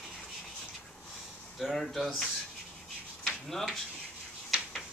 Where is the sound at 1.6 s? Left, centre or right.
Centre.